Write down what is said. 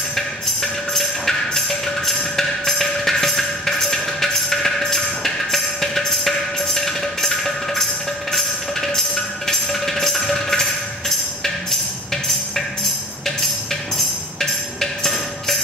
(no speech)